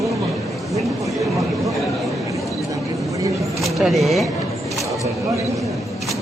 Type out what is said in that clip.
சரி.